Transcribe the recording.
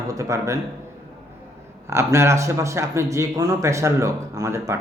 হতে পারবেন। আপনার আশেপাশে আপনি যে কোনো পেশার লোক আমাদের।